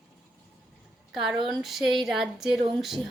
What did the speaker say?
কারণ সেই রাজ্যের অংশী।